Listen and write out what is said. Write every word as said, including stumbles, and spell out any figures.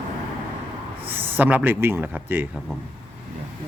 สำหรับเลขวิ่งล่ะครับเจครับผม เดี๋ยว